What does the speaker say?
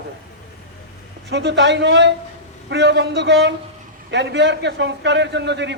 শুধু তাই নয় প্রিয় বন্ধুগণ, এনবিআরকে সংস্কারের জন্য যে